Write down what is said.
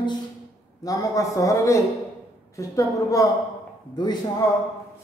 ନାମକ ସହରରେ ଖ୍ରୀଷ୍ଟପୂର୍ବ 200।